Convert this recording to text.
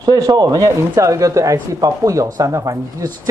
所以说，我们要营造一个对癌细胞不友善的环境，就是。